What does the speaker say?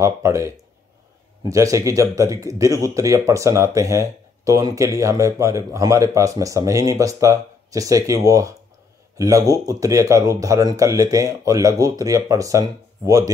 पड़े। जैसे कि जब दीर्घ उत्तरीय प्रश्न आते हैं तो उनके लिए हमारे पास में समय ही नहीं बचता, जिससे कि वो लघु उत्तरीय का रूप धारण कर लेते हैं और लघु उत्तरीय प्रश्न वो।